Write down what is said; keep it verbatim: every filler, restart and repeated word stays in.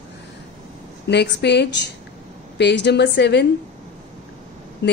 Next page, page number seven.